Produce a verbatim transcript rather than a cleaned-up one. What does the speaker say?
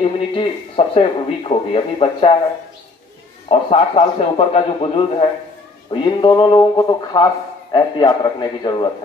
Immunity सबसे week होगी। अभी बच्चा है और साठ साल से ऊपर का जो बुजुर्ग है, तो इन दोनों लोगों को तो खास एहतियात रखने की जरूरत है।